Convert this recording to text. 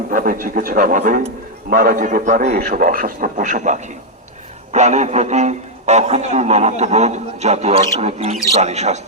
ভাবে চিকিৎসার অভাবে মারা যেতে পারে এসব অসুস্থ পশু পাখি। প্রাণীর প্রতি অকৃত্রিম মমত্ববোধ জাতীয় অর্থনীতি, প্রাণী স্বাস্থ্য।